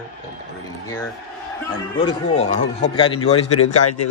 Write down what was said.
And everything here. And really cool. I hope you guys enjoyed this video. If you guys did,